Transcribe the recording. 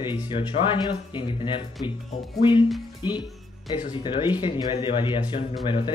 De 18 años, tienen que tener CUIT o CUIL y eso sí te lo dije, nivel de validación número 3.